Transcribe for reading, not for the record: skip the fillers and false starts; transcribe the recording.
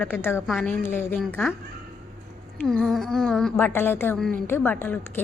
పెద్దగా పని ఏం లేదు. ఇంకా బట్టలు అయితే ఉండింటి బట్టలు ఉతికి.